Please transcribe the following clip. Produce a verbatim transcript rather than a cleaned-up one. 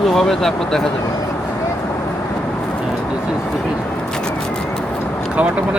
হবে, তারপর দেখা যাবে। হ্যাঁ, this is the খাবারটা মনে।